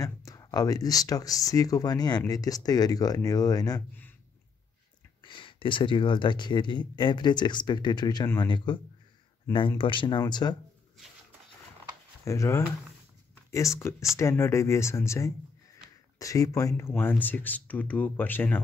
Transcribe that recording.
अब stuck Seiko पनि हामीले त्यस्तै गरी गर्ने हो, होइन? त्यसरी गर्दाखेरि average expected return भनेको 9% आउँछ र यसको स्ट्यान्डर्ड डेभिएसन चाहिँ 3.1622% आउँछ।